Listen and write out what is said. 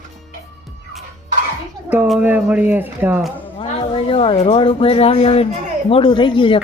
તો હવે મળીએ સીધા. ભાઈ જો રોડ ઉપર આવી આવીને મોડું થઈ ગયું છે.